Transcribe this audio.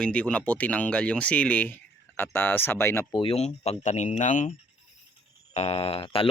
Hindi ko na po tinanggal yung sili at sabay na po yung pagtanim ng talong.